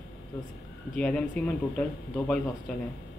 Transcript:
तो GRMC में total 2 boys hostel हैं।